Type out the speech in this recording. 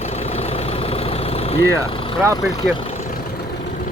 Є крапельки.